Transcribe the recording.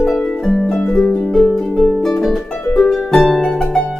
(no speech)